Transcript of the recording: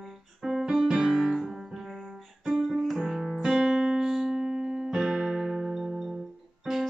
We'll be back one day to be close.